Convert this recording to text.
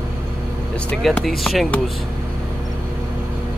is to get these shingles.